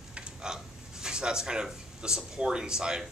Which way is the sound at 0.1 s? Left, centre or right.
Centre.